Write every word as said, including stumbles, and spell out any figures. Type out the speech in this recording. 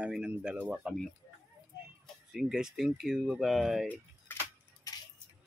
Namin ng dalawa kami. So yun guys, thank you. Bye-bye.